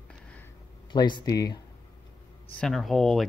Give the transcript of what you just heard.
Place the center hole.